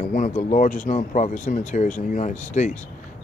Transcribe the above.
And one of the largest nonprofit cemeteries in the United States.